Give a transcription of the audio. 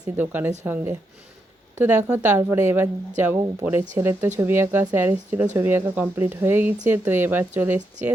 দোকানের সঙ্গে। তো দেখো তারপরে এবার যাব উপরে। ছেলের তো ছবি আঁকা স্যার এসেছিলো, ছবি আঁকা কমপ্লিট হয়ে গেছে। তো এবার চলে এসছে।